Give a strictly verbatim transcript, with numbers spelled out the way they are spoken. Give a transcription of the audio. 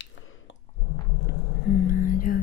Mm,